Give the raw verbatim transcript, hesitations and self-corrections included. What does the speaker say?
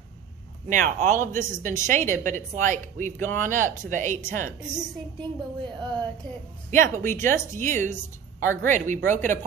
Now, all of this has been shaded, but it's like we've gone up to the eight tenths. It's the same thing, but with uh tenths. Yeah, but we just used our grid. We broke it apart.